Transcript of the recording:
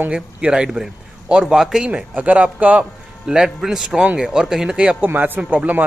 है कि right brain. और वाकई में अगर आपका left brain strong है और कहीं ना कहीं आपको मैथ्स में प्रॉब्लम आ